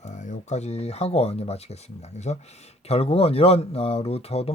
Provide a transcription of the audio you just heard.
여기까지 하고 이제 마치겠습니다. 그래서 결국은 이런 루터도.